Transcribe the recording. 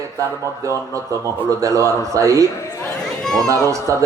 তার মধ্যে অন্যতম হলো দেলোয়ার হোসাইন। ওনার ওস্তাদ।